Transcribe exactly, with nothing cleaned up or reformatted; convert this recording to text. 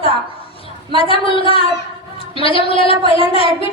होता. माझा मुलगा, माझ्या मुलाला पहिल्यांदा ॲडमिट.